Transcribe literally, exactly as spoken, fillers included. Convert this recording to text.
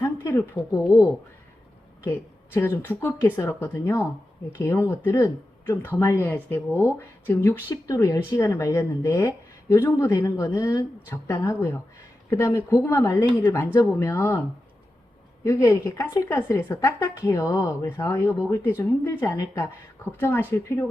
상태를 보고 이렇게 제가 좀 두껍게 썰었거든요. 이렇게 이런 것들은 좀 더 말려야지 되고, 지금 육십 도로 열 시간을 말렸는데 요 정도 되는 거는 적당하고요. 그 다음에 고구마 말랭이를 만져보면 여기가 이렇게 까슬까슬해서 딱딱해요. 그래서 이거 먹을 때 좀 힘들지 않을까 걱정하실 필요가